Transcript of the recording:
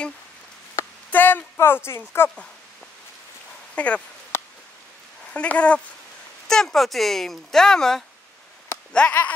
Tempo team, kom. Lekker op. Lekker op. Tempo team, dame.